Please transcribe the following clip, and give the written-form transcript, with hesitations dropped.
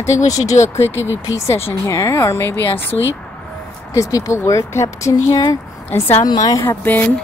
I think we should do a quick EVP session here, or maybe a sweep, because people were kept in here, and some might have been.